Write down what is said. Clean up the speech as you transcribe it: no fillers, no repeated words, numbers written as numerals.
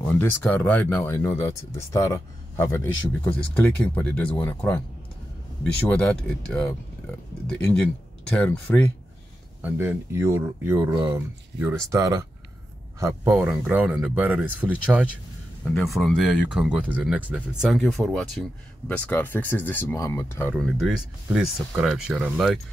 On this car right now, I know that the starter have an issue because it's clicking, but it doesn't want to crank. Be sure that the engine turn free, and then your starter have power and ground, and the battery is fully charged. And then from there you can go to the next level. Thank you for watching Best Car Fixes. This is Muhammad Haroon Idris. Please subscribe, share and like.